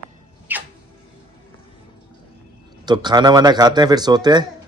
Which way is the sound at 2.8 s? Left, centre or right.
Centre.